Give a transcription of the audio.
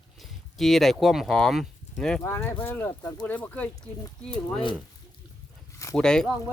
จีได้ความหอมเนี่ย ว่าในเพิ่นเลิศแต่ผู้ใดบ่เคยกินจี้หอย ผู้ใด ลองเบิ่ง